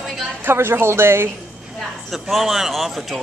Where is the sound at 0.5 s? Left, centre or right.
Right.